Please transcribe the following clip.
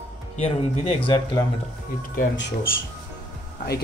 Here will be the exact kilometer it can shows. I